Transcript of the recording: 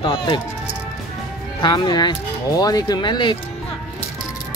ต่อตึก ทำยังไงโอ้นี่คือแม่เหล็ก